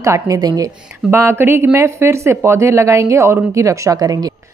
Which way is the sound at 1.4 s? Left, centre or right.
Right.